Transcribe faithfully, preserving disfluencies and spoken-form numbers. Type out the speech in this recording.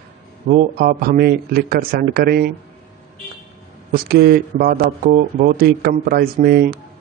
वो आप हमें लिखकर सेंड करें। उसके बाद आपको बहुत ही कम प्राइस में।